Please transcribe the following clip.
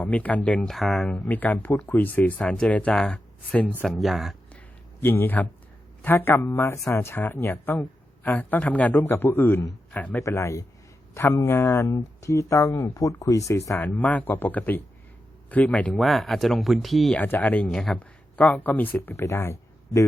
มีการเดินทาง มีการพูดคุยสื่อสารเจรจาเซ็นสัญญา อย่างนี้ครับ ถ้ากรรมสาชะเนี่ยต้องทำงานร่วมกับผู้อื่นไม่เป็นไร ทำงานที่ต้องพูดคุยสื่อสารมากกว่าปกติ คือหมายถึงว่าอาจจะลงพื้นที่อาจจะอะไรอย่างเงี้ยครับ ก็มีสิทธิ์เป็นไปได้